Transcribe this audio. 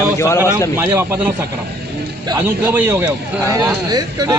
जेवायला बसला मी. माझ्या बापाचं नाव सखाराम. अजून क बाई हो गया.